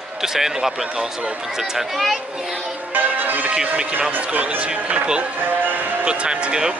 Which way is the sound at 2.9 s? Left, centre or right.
Right.